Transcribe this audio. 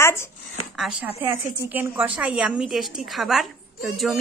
আজ আর সাথে আছে চিকেন কষা, ইয়াম্মি টেস্টি খাবার। তো জমি।